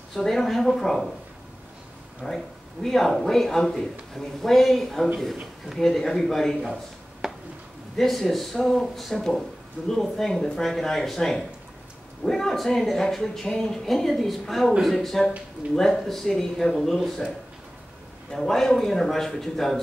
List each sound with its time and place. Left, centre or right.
0.1 s speech: centre
2.2 s speech: centre
7.2 s a sound: centre
8.0 s speech: centre
16.6 s speech: centre
16.9 s speech: centre
18.3 s speech: centre